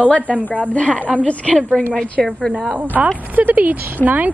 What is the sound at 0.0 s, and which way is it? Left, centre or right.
Speech, left.